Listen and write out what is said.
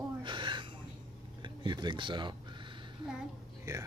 You think so? Yeah.